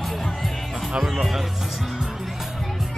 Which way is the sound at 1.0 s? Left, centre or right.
Centre.